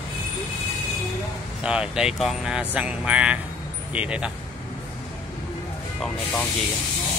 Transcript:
Rồi đây con răng ma gì đây ta? Con này con gì?